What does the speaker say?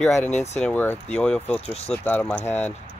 Here I had an incident where the oil filter slipped out of my hand.